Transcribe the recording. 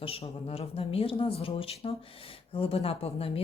Розташована равномірно, зручно, глибина повномірна.